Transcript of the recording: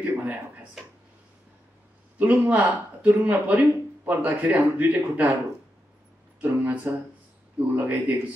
के भने हो खास तुरुङमा पर्यौँ, पर्दाखेरि हाम्रो दुइटै खुट्टाहरू तुरुङमा छ, त्यो लगाइदिएको छ।